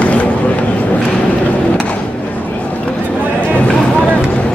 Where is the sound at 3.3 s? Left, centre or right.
Left.